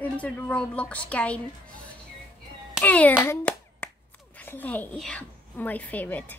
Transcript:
Into the Roblox game and play my favorite.